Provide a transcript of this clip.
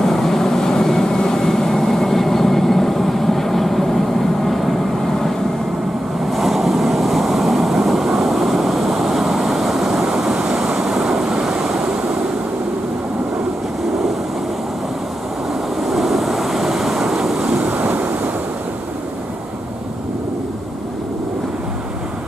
(no speech)